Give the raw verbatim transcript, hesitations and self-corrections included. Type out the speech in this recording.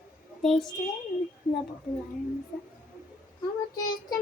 Değiştirelim mi lavabolarımızı? Ama değiştirme.